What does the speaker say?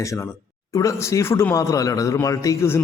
ആണ്. ഇവിടെ sea food മാത്രമല്ല കേട്ടോ, ഇതൊരു മൾട്ടി ക്യൂസിൻ.